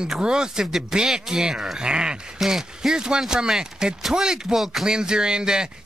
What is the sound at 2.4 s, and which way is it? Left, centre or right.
Speech, centre.